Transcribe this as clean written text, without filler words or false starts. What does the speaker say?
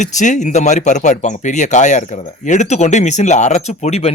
இந்த மாதிரி பருப்பா எடுப்பாங்க. பெரிய காயா இருக்கிறத எடுத்துக்கொண்டு மிஷின்ல அரைச்சு பொடி பண்ணி.